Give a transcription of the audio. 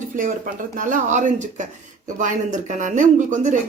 Flavour பண்ணுறதுனால ஆரஞ்சுக்கு வாங்கி வந்திருக்கேன் நான். உங்களுக்கு வந்து.